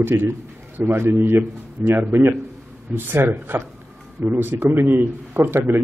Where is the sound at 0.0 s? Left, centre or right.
Right.